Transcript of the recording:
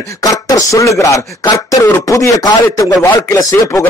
கர்த்தர் சொல்லுகிறார், கர்த்தர் ஒரு புதிய காரியத்தை உங்கள் வாழ்க்கையில செய்ய போகிறார்.